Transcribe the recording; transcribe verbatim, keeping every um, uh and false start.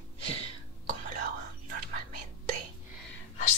Como lo hago normalmente. Así.